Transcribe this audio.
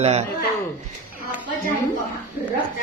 Lah. Apa cah kok berat.